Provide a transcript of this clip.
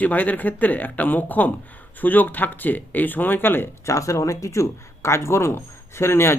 ভাইদের ক্ষেত্রে একটা মোক্ষম সুযোগ থাকছে এই সময়কালে চাষের অনেক কিছু কাজকর্ম সেরে নেওয়ার।